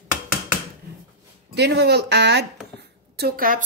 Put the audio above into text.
Then we will add 2 cups